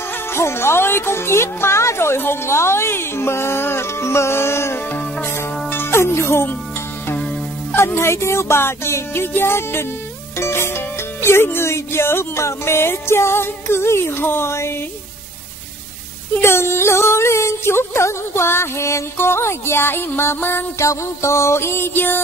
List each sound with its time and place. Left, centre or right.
0.3 s speech: left
4.9 s music: left
7.7 s speech: left
16.3 s speech: left
20.8 s speech: left